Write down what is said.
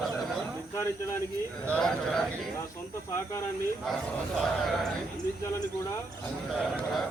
నిర్ధారించడానికి నా సొంత సహకారాన్ని అందించాలని కూడా.